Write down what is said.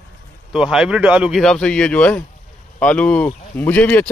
तो हाइब्रिड आलू के हिसाब से ये जो है आलू मुझे भी अच्छा।